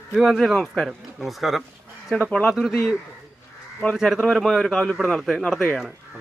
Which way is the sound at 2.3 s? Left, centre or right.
Centre.